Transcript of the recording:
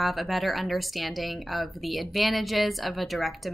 Have a better understanding of the advantages of a direct